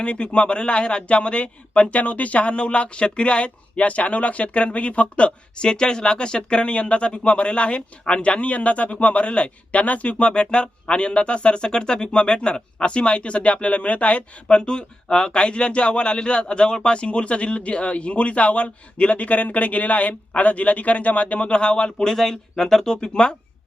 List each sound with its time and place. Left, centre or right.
0.0 s speech: left
14.4 s speech: left
22.1 s speech: centre